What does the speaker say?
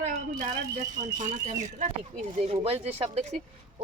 আমি দাঁড়াত দেখুন ফানা কেমন তোলা ঠিক যে মোবাইল যে সব দেখছি।